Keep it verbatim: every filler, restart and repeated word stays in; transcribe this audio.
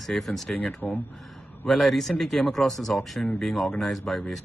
Safe and staying at home. Well, I recently came across this auction being organized by Waste.